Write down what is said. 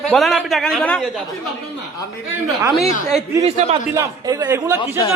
বলেন, আপনি টাকা নিবেন না? আমি এই 30টা বাদ দিলাম। এগুলো কিসের?